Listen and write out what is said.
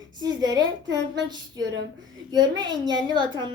Sizlere tanıtmak istiyorum. Görme engelli vatandaşlar.